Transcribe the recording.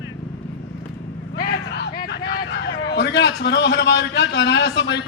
ഒരു ക്യാച്ച്, മനോഹരമായ ഒരു ക്യാച്ച്, അനായാസം.